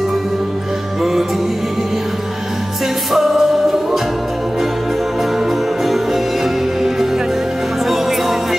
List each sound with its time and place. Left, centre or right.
3.1 s music: centre
5.9 s music: centre